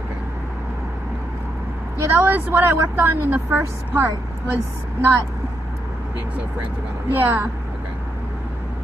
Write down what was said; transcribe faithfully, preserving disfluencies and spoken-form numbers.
Okay. Yeah, that was what I worked on in the first part, was not... Being so frantic on the Yeah. Okay.